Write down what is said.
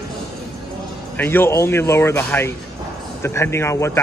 And you'll only lower the height depending on what that